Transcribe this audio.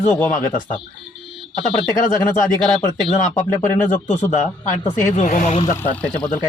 जोगवा मागत असतात. आता प्रत्येकाला जगण्याचा अधिकार आहे, प्रत्येकजण आपापल्या परीनं जगतो सुद्धा आणि तसे हे जोगवा मागून जगतात, त्याच्याबद्दल काही.